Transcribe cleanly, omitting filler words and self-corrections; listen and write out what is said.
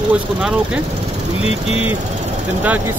वो इसको ना रोकें। दिल्ली की जनता की।